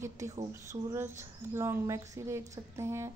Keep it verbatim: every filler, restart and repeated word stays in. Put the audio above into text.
कितनी खूबसूरत long maxi देख सकते हैं।